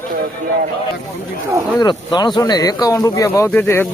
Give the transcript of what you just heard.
મિત્રો, 351 રૂપિયા ભાવ થયો છે.